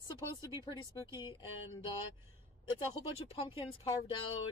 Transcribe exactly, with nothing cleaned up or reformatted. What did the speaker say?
Supposed to be pretty spooky, and uh, it's a whole bunch of pumpkins carved out.